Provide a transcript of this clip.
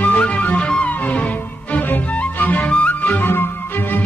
(no speech)